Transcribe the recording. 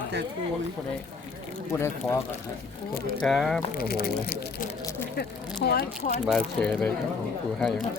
จากครู ผู้ใดขอก็ให้ ขอบคุณครับ โอ้โห ได้เฉยเลยครับผมครูให้